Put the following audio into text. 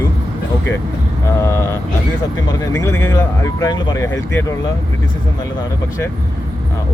Okay, അത് സത്യം പറഞ്ഞാൽ നിങ്ങളുടെ അഭിപ്രായങ്ങൾ പറയുക. ഹെൽത്തി ആയിട്ടുള്ള ക്രിറ്റിസിസം നല്ലതാണ്. പക്ഷേ.